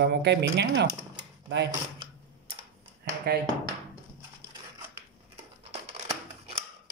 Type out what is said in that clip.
Và một cây miệng ngắn không? Đây, hai cây.